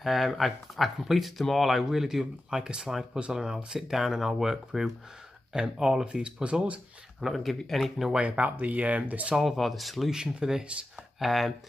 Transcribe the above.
I've completed them all. I really do like a slide puzzle, and I'll sit down and I'll work through all of these puzzles. I'm not going to give you anything away about the solve or the solution for this.